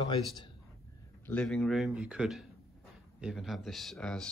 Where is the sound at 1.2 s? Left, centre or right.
Centre.